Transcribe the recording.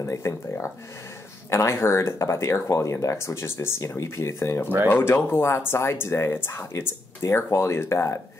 They think they are. And I heard about the air quality index, which is this, EPA thing of like, oh, don't go outside today. It's hot. The air quality is bad.